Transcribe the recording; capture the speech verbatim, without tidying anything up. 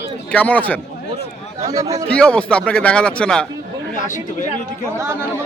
কেমন আছেন? কি অবস্থা? আপনাকে দেখা যাচ্ছে না।